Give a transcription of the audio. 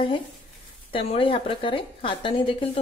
आहे, त्यामुळे ह्या प्रकारे हाताने देखील.